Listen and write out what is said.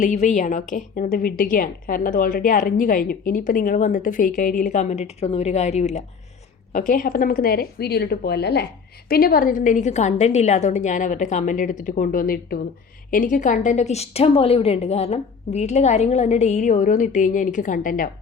Leave ചെയ്യാണ്. Okay, ഞാനത് വിടുകയാണ്, കാരണം അത് ഓൾറെഡി അറിഞ്ഞു കഴിഞ്ഞു. ഇനിയിപ്പോൾ നിങ്ങൾ വന്നിട്ട് ഫേക്ക് ഐഡിയിൽ കമൻറ്റ് ഇട്ടിട്ടൊന്നും ഒരു കാര്യമില്ല. ഓക്കെ, അപ്പോൾ നമുക്ക് നേരെ വീഡിയോയിലോട്ട് പോകാമല്ലോ അല്ലേ. പിന്നെ പറഞ്ഞിട്ടുണ്ട് എനിക്ക് കണ്ടൻറ്റ് ഇല്ലാത്തതുകൊണ്ട് ഞാൻ അവരുടെ കമൻറ്റ് എടുത്തിട്ട് കൊണ്ടുവന്ന് ഇട്ടു എന്ന്. എനിക്ക് കണ്ടൻറ്റൊക്കെ ഇഷ്ടം പോലെ ഇവിടെ ഉണ്ട്. കാരണം വീട്ടിലെ കാര്യങ്ങൾ തന്നെ ഡെയിലി ഓരോന്ന് ഇട്ട് കഴിഞ്ഞാൽ എനിക്ക് കണ്ടൻറ്റാവും.